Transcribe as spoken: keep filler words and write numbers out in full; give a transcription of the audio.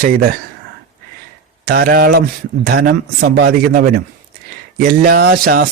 ചെയ്ത് ധാരാളം ധനം സമ്പാദിക്കുന്നവനും എല്ലാ ശാസ്ത്ര.